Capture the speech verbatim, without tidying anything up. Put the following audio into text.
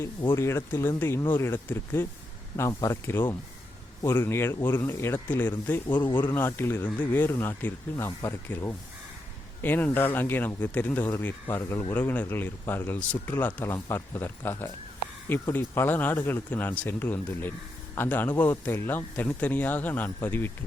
ஒரு இடத்திலிருந்து இன்னொரு இடத்திற்கு நாம் பறக்கிறோம். ஒரு ஒரு இடத்திலிருந்து ஒரு ஒரு நாட்டிலிருந்து வேறு நாட்டிற்கு நாம் பறக்கிறோம். ஏனென்றால் அங்கே நமக்கு தெரிந்தவர்கள் இருப்பார்கள், உறவினர்கள் இருப்பார்கள், சுற்றுலாத்தலம் பார்ப்பதற்காக. இப்படி பல நாடுகளுக்கு நான் சென்று வந்துள்ளேன். அந்த அனுபவத்தை எல்லாம் தனித்தனியாக நான் பதிவிட்டு.